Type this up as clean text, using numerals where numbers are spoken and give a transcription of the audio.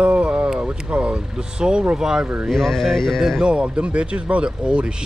What you call it? The Soul Reviver, you know what I'm saying? Because no, them bitches, bro, they're old as